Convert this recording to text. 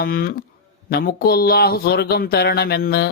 നമുക്ക് അല്ലാഹു സ്വർഗം തരണമെന്ന്.